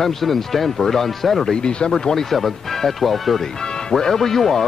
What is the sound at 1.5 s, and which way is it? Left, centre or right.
Speech, left.